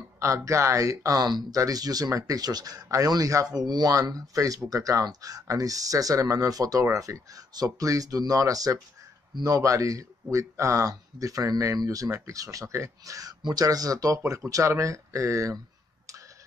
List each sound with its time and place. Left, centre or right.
0.2 s speech: right